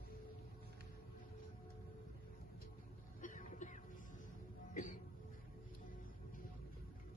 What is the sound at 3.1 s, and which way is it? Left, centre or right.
Music, left.